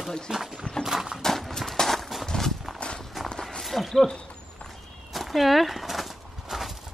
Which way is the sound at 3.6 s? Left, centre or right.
Centre.